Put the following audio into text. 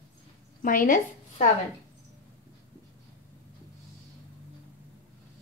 Minus 7.